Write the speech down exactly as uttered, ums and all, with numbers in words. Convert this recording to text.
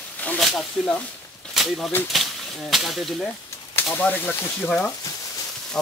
আমরা কাটছিলাম, এইভাবেই কাটে দিলে আবার এগুলা কুশি হয়।